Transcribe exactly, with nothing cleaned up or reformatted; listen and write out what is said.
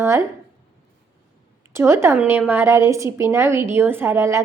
જો તમને મારા રેસીપીના વિડીયો સારા લાગે.